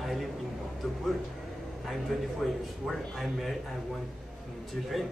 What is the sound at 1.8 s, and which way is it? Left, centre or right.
Speech, centre.